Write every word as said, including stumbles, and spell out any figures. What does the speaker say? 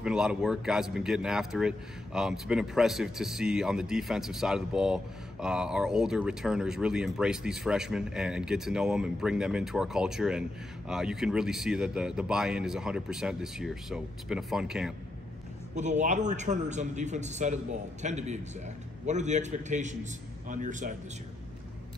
Been a lot of work. Guys have been getting after it. Um, it's been impressive to see on the defensive side of the ball, uh, our older returners really embrace these freshmen and, and get to know them and bring them into our culture. And uh, you can really see that the, the buy-in is a hundred percent this year. So it's been a fun camp. With a lot of returners on the defensive side of the ball, ten to be exact, what are the expectations on your side this year?